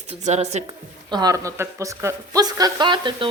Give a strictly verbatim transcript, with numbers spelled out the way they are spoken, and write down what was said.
Тут зараз як гарно так поска... поскакати, то.